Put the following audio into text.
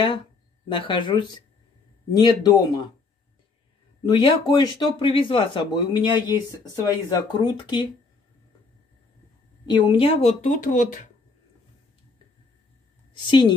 Я нахожусь не дома. Но я кое-что привезла с собой. У меня есть свои закрутки. И у меня вот тут вот синий.